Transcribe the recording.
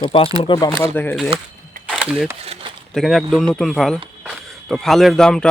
তো পাঁচ মুরকার বাম্পার দেখে যে প্লেট দেখেন একদম নতুন ফাল। তো ফালের দামটা।